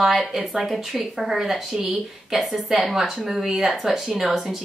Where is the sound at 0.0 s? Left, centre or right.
Centre.